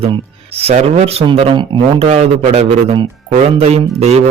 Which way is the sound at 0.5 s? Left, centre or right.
Right.